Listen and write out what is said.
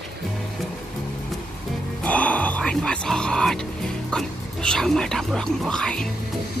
Oh, ein Wasserrad. Komm, schau mal da irgendwo rein.